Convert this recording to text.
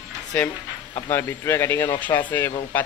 Same আপনার Victoria কাটিংয়ের নকশা আছে এবং।